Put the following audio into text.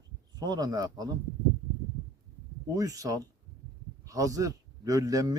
Sonra ne yapalım? Uysal hazır döllenmiş.